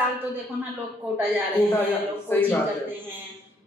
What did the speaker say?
तो देखो ना, लोग कोटा जा रहे हैं, लोग कोचिंग करते हैं।